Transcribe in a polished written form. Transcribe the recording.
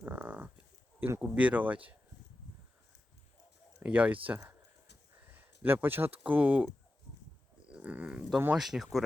Інкубірувати яйця. Для початку домашніх курей.